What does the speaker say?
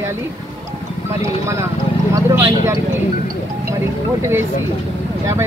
మరి మన మధురవాణి గారికి మరి ఓటు వేసి 50.